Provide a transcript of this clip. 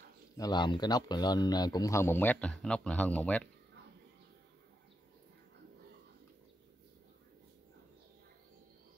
Nó làm cái nóc này lên cũng hơn 1 mét, cái nóc này hơn 1 mét.